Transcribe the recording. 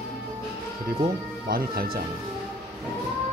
그리고 많이 달지 않아요.